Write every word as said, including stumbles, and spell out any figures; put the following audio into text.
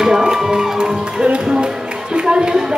Yaitu Cukalius.